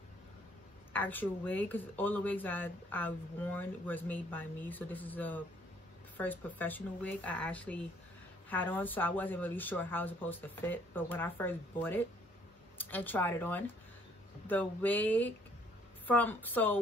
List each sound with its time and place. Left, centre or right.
0.9 s speech: centre